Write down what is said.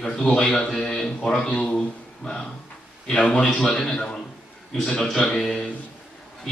Gertuko gai bat jorratu du, ba, era umoretsu baten, eta bueno, nik uste bertsoak.